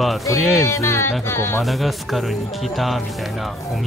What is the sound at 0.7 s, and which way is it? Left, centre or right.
Speech, left.